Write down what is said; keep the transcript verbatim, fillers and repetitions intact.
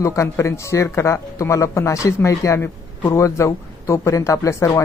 लोकांपर्यंत शेअर करा. तुम्हाला पण अशीच माहिती आम्ही पुरवत जाऊ. तोपर्यंत आपल्या सर्वांचे.